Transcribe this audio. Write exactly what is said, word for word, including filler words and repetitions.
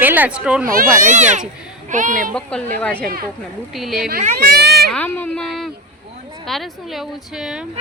પહેલા જ સ્ટોરમાં ઊભા રહી ગયા છે. કોકને બકલ લેવા છે ને કોકને બુટી લેવી છે. હા મમ્મા, તારે શું લેવું છે?